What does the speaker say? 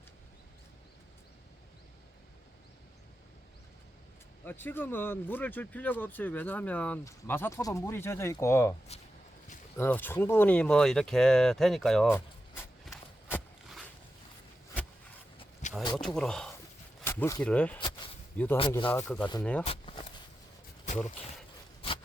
지금은 물을 줄 필요가 없어요. 왜냐하면 마사토도 물이 젖어 있고 충분히 뭐 이렇게 되니까요. 이쪽으로 물기를 유도하는 게 나을 것 같네요. 요렇게.